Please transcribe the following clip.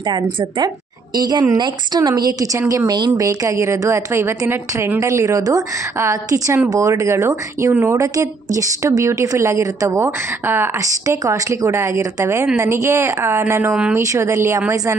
ಅನಿಸುತ್ತೆ. ಈಗ ನೆಕ್ಸ್ಟ್ ನಮಗೆ ಕಿಚನ್ಗೆ ಮೇಯ್ನ್ ಬೇಕಾಗಿರೋದು ಅಥವಾ ಇವತ್ತಿನ ಟ್ರೆಂಡಲ್ಲಿರೋದು ಕಿಚನ್ ಬೋರ್ಡ್ಗಳು. ಇವು ನೋಡೋಕ್ಕೆ ಎಷ್ಟು ಬ್ಯೂಟಿಫುಲ್ ಆಗಿರ್ತವೋ ಅಷ್ಟೇ ಕಾಸ್ಟ್ಲಿ ಕೂಡ ಆಗಿರ್ತವೆ. ನನಗೆ ನಾನು ಮೀಶೋದಲ್ಲಿ, ಅಮೆಝಾನ್.